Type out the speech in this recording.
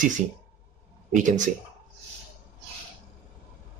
We can say.